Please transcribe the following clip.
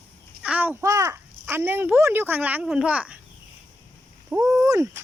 เอาพ่อ อันหนึ่งพูนอยู่ข้างหลังพู้นพ่อ พูน